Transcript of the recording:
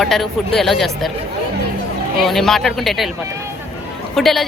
Water, food ఎలా చేస్తారు? ఓ, నేను మాట్లాడుకుంటే ఎటో వెళ్ళిపోతాను. ఫుడ్ ఎలా.